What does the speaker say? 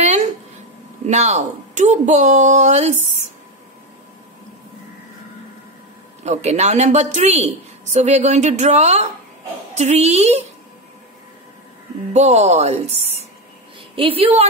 Now, two balls. Okay, now number 3. So we are going to draw 3 balls. If you want